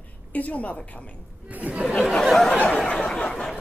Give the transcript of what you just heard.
Is your mother coming?